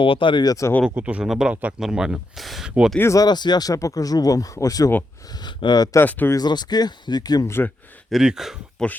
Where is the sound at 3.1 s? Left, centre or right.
Left.